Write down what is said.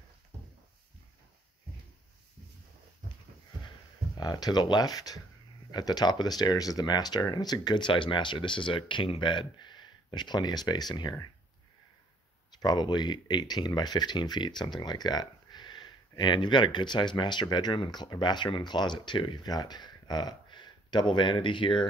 To the left, at the top of the stairs is the master, and it's a good sized master. This is a king bed. There's plenty of space in here. It's probably 18 by 15 feet, something like that. And you've got a good sized master bedroom and bathroom and closet too. You've got double vanity here.